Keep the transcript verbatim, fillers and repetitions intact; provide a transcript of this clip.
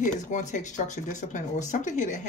Here is going to take structure, discipline, or something here that